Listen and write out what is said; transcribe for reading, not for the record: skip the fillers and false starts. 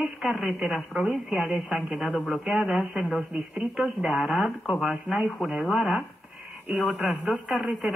Tres carreteras provinciales han quedado bloqueadas en los distritos de Arad, Covasna y Hunedoara, y otras dos carreteras.